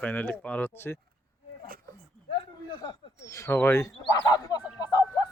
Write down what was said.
Finally পার হচ্ছি সবাই।